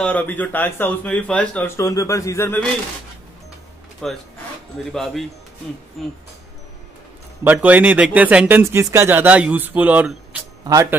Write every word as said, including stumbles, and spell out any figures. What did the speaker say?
और अभी जो टास्क था उसमें भी फर्स्ट और stone paper scissor में भी फर्स्ट। तो मेरी भाभी, बट कोई नहीं, देखते हैं सेंटेंस किसका ज्यादा यूजफुल और हार्ट।